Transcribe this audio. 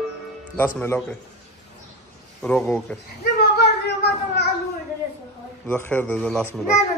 لاس مې لاو کې روغ وکړه. زه خیر دی، زه لاس مې لاو.